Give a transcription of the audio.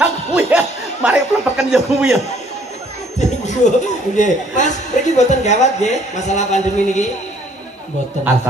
Kuwi ya, mari plepeken ya kuwi ya. Nggih. Mas, mriki mboten gawat nggih masalah pandemi niki. Mboten.